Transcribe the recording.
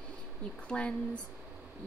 You cleanse,